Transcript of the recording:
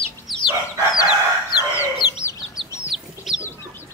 (no speech)